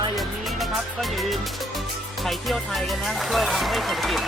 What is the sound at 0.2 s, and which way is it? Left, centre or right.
Music, centre.